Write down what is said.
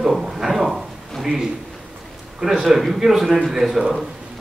또 많아요. 우리 그래서 6.15 선언에 대해서.